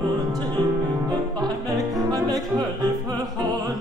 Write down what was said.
But I make her leave her home.